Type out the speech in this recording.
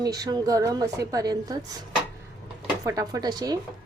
मिश्रण गरम असेपर्यंतच फटाफट असे.